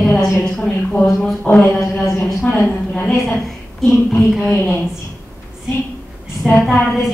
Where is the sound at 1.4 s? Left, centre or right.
Centre.